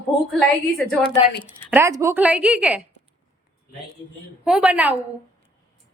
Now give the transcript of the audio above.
ભૂખ લાગી છે જોરદારની. રાજ, ભૂખ લાગી કે? હું બનાવું?